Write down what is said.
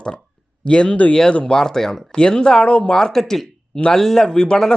ഏതും വാർത്തയാണ്. എന്താണോ മാർക്കറ്റിൽ നല്ല വിപണന